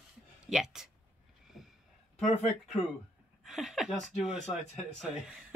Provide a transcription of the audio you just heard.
Yet. Perfect crew. Just do as I say.